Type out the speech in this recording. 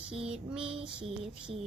ขีดมีขีดขีด